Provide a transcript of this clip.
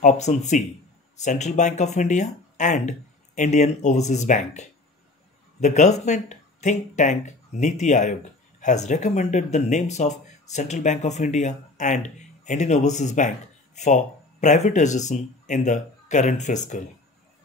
Option C, Central Bank of India and Indian Overseas Bank. The government think tank Niti Aayog has recommended the names of Central Bank of India and Indian Overseas Bank for privatization in the current fiscal.